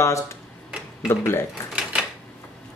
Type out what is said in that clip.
Last, the black.